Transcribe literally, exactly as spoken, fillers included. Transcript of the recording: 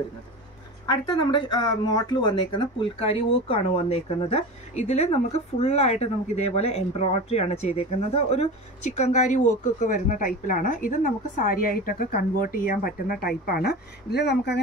വരുന്നത്. അടുത്ത നമ്മുടെ മോഡൽ വന്നേക്കുന്ന പുൽക്കാരി വർക്കാണ് വന്നേക്കുന്നത്. ഇതിൽ നമുക്ക് ഫുള്ളായിട്ട് നമുക്ക് ഇതേപോലെ എംബ്രോയ്ഡറി ആണ് ചെയ്തേക്കുന്നത്. ഒരു ചിക്കൻകാരി വർക്ക് ഒക്കെ വരുന്ന ടൈപ്പിലാണ്. ഇത് നമുക്ക് സാരി ആയിട്ടൊക്കെ കൺവേർട്ട് ചെയ്യാൻ പറ്റുന്ന ടൈപ്പാണ്. ഇതിൽ നമുക്കങ്ങനെ.